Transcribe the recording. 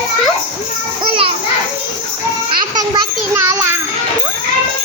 ઓલા આતંકવાદી નાલા.